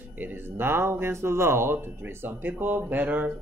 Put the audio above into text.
It is now against the law to treat some people better.